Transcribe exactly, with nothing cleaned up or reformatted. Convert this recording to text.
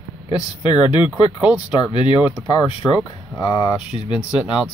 Guess figure I'd do a quick cold start video with the Power Stroke. Uh, she's been sitting out.